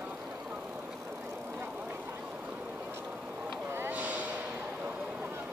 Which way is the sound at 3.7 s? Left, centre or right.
Right.